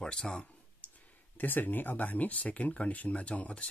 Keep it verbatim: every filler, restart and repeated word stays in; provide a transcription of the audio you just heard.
पर्छ। त्यसरी नै अब हामी सेकेन्ड कन्डिसनमा जाउँ अथवा।